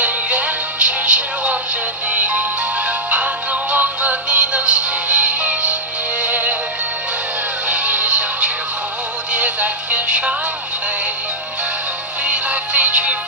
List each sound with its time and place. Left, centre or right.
0.0 s music: right
7.6 s music: right
12.3 s music: right